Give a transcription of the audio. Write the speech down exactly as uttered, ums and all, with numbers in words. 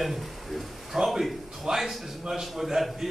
Probably twice as much what that